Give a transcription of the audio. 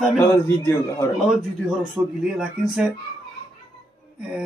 Labada video hore. Laba video hore soo geliyey, laakiinse.